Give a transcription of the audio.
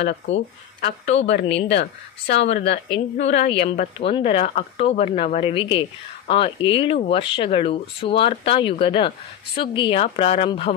4 ಅಕ್ಟೋಬರ್ನಿಂದ 1881ರ ಅಕ್ಟೋಬರ್ನವರೆಗೆ ಆ 7 ವರ್ಷಗಳು ಸುವಾರ್ತಾಯುಗದ ಸುಗ್ಗಿಯ ಪ್ರಾರಂಭ.